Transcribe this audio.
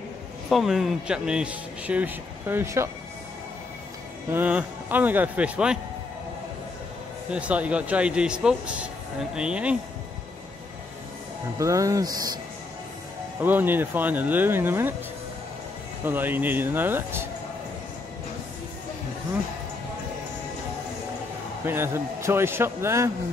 Common Japanese shoe food shop. I'm gonna go this way. Looks like you got JD Sports and EE and balloons. I will need to find a loo in a minute. Not that you needed to know that. I think there's a toy shop there.